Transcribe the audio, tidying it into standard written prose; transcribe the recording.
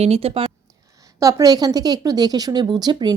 নিতে পারেন। তো আপনারা এখান থেকে একটু দেখে শুনে বুঝে প্রিন্ট।